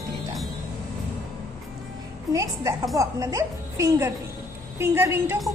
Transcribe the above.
এটা। নেক্সট দেখাবো আপনাদের finger ring. Finger রিংটাও খুব